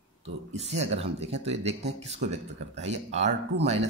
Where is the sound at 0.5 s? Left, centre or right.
Centre.